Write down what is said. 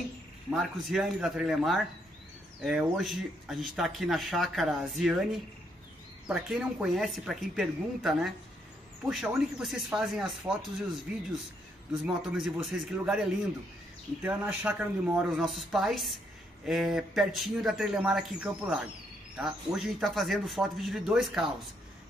Marcos Ziani da Trailermar. Hoje a gente está aqui na chácara Ziani. Para quem não conhece, para quem pergunta, né? Puxa, onde que vocês fazem as fotos e os vídeos dos motorhomes de vocês? Que lugar é lindo. Então é na chácara onde moram os nossos pais, pertinho da Trailermar aqui em Campo Largo. Tá? Hoje a gente está fazendo foto e vídeo de dois carros.